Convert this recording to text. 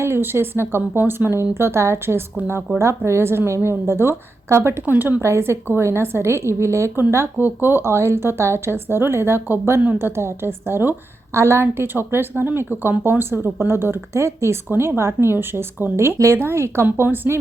Use చేసిన compounds మనం ఇంట్లో తయారు చేసుకున్నా కూడా ప్రయోజనం ఏమీ ఉండదు. కాబట్టి కొంచెం ప్రైస్ ఎక్కువైనా సరే ఇవి లేకుండా కోకో ఆయిల్తో తయారు చేస్తారు లేదా కొబ్బరి నూనెతో తయారు చేస్తారు. అలాంటి చాక్లెట్స్ కానీ మీకు కంపౌండ్స్ రూపంలో దొరికితే తీసుకొని వాటిని యూజ్ చేసుకోండి. లేదా ఈ కంపౌండ్స్ని